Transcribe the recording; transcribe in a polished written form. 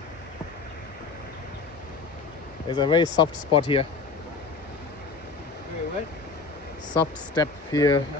There's a very soft spot here. Very what? Soft step here.